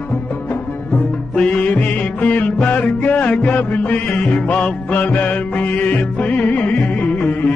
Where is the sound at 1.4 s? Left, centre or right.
Left.